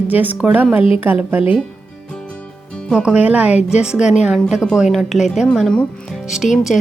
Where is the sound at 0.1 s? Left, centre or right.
Right.